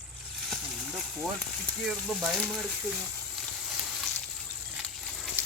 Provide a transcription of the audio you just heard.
உள்ள போகிறதுக்கே ரொம்ப பயமாக இருக்குங்க.